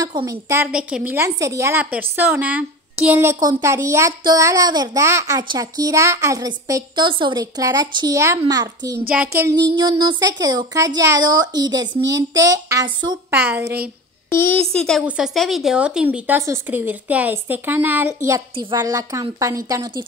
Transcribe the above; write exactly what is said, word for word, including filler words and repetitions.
A comentar de que Milan sería la persona quien le contaría toda la verdad a Shakira al respecto sobre Clara Chía Martín, ya que el niño no se quedó callado y desmiente a su padre. Y si te gustó este video, te invito a suscribirte a este canal y activar la campanita notificación.